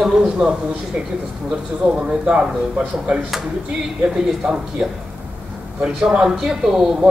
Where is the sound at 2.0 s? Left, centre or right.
Centre.